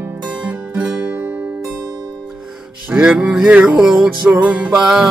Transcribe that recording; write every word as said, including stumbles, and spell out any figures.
Sitting here lonesome by.